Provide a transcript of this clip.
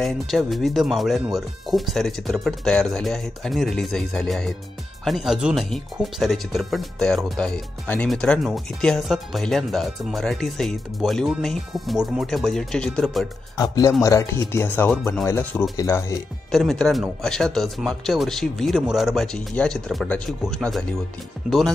यांच्या विविध मावळ्यांवर खूप सारे चित्रपट तयार झाले आहेत आणि रिलीजही झाले आहेत आणि अजूनही खूप सारे चित्रपट तयार होत आहेत. आणि मित्रांनो, इतिहासात पहिल्यांदाच मराठीसहित बॉलिवूडनेही खूप मोठमोठ्या बजेटचे चित्रपट आपल्या मराठी इतिहासावर बनवायला सुरू केला आहे. तर मित्रांनो, अशातच मागच्या वर्षी वीर मुरारबाजी या चित्रपटाची घोषणा झाली होती. दोन